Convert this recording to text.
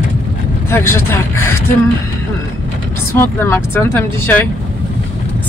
Także tak, tym smutnym akcentem dzisiaj.